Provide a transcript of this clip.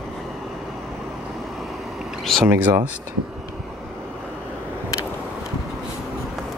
Some exhaust.